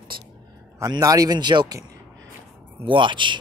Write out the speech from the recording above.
I'm not even joking. Watch.